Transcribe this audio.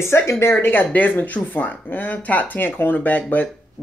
Secondary, they got Desmond Trufant, top 10 cornerback, but